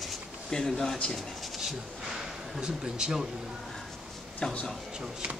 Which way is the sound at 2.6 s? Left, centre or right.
Centre.